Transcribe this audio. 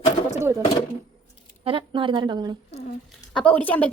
കുറച്ച് ദൂരത്ത് നാല് നാലുണ്ടാവും അങ്ങനെ. അപ്പോൾ ഒരു ചെമ്പരത്തി.